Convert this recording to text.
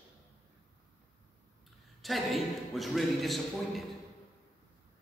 Teddy was really disappointed.